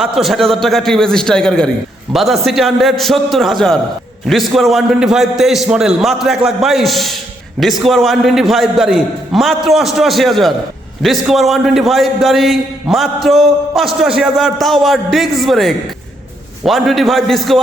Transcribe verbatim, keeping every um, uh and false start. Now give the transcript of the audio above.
মাত্র ষাট হাজার টাকা টিভিএস স্ট্রাইকার গাড়ি। বাজাজ সিটি হান্ড্রেড সত্তর হাজার। Discover one twenty five তেইশ মডেল মাত্র এক লাখ বাইশ। Discover one twenty five গাড়ি মাত্র অষ্টআশি হাজার। Discover one twenty five গাড়ি মাত্র অষ্টআশি হাজার, তাও আর disc brake. One twenty five Discover.